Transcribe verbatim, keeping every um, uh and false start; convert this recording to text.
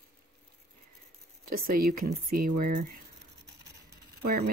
Just so you can see where, where I'm